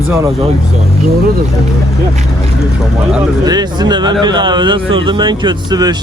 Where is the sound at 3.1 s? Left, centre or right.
Centre.